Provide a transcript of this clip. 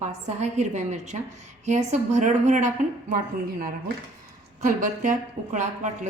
5-6 हिरव्या मिरच्या. हे असं भरड भरड आपण वाटून घेणार आहोत. खलबत्त्यात उकळात वाटलं.